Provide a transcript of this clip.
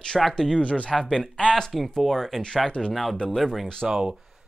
Traktor users have been asking for, and Traktor's now delivering. So